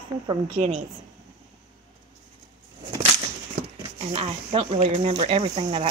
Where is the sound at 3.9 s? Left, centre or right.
Right.